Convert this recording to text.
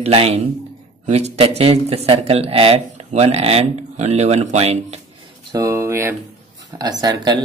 Line which touches the circle at one and only one point. So we have a circle.